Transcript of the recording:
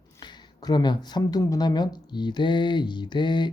그러면 3등분하면 2대 2대.